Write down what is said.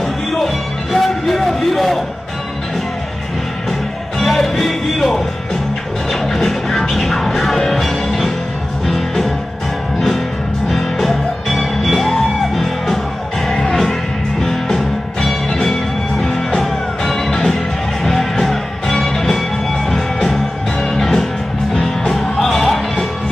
뒤로, VIP 뒤로, 뒤로, VIP 뒤로.